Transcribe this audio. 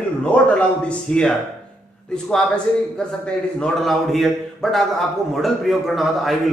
Not allow this here. तो इसको आप ऐसे भी कर सकते हैं, it is not allowed here, but अगर आपको मॉडल प्रयोग करना हो तो I will.